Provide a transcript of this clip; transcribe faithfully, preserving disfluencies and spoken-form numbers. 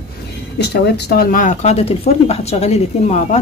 الشوايه بتشتغل مع قاعدة الفرن، يبقى هتشغلي الاتنين مع بعض.